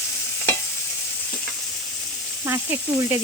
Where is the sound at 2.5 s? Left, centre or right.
Right.